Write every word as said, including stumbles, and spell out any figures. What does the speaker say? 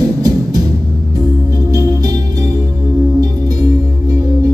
(no speech)